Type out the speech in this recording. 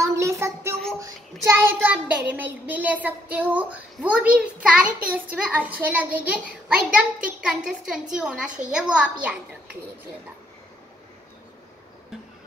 ले सकते हो, चाहे तो आप डेयरी मिल्क भी ले सकते हो, वो भी सारे टेस्ट में अच्छे लगेंगे और एकदम थिक कंसिस्टेंसी होना चाहिए, वो आप याद रख लीजिएगा।